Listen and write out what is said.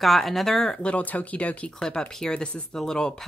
Got another little Tokidoki clip up here. This is the little